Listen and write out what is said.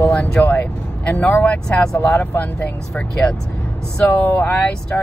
Will enjoy. And Norwex has a lot of fun things for kids. So I started.